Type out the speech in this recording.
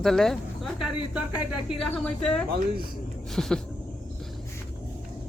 তাহলে। তরকারিটা কিরকম হয়েছে? ভালো হয়েছে।